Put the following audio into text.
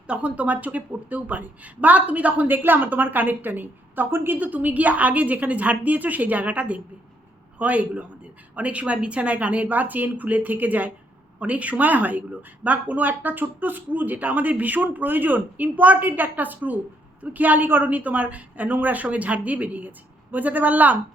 তখন তোমার চোখে পড়তেও পারে, বা তুমি তখন দেখলে আমার তোমার কানেরটা নেই, তখন কিন্তু তুমি গিয়ে আগে যেখানে ঝাড় দিয়েছো সেই জায়গাটা দেখবে। হয় এগুলো আমাদের অনেক সময় বিছানায় কানের বা চেন খুলে থেকে যায়, অনেক সময় হয় এগুলো। বা কোনো একটা ছোট্ট স্ক্রু যেটা আমাদের ভীষণ প্রয়োজন, ইম্পর্টেন্ট একটা স্ক্রু, তুমি খেয়ালই করোনি, তোমার নোংরার সঙ্গে ঝাড় দিয়ে বেরিয়ে গেছে। বোঝাতে পারলাম?